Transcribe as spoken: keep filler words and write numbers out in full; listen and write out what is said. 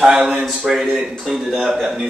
Tile in, sprayed it, and cleaned it up, got new.